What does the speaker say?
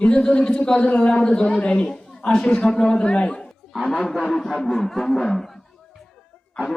নিজের জন্য কিছু করার জন্য আল্লাহ আমাদের জন্ম দেয়নি, আর সেই স্বপ্ন আমাদের নাই। আমার দাবি থাকবে, তোমরা।